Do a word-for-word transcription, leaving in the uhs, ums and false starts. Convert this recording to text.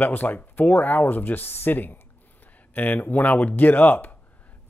That was like four hours of just sitting. And when I would get up,